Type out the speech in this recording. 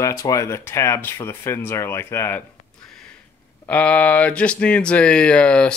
That's why the tabs for the fins are like that. Just needs a